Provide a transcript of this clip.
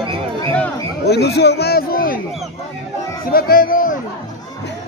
Uy, no suban más, uy. Se va a caer hoy.